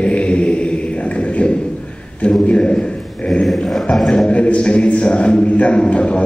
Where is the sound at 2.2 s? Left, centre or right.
Left.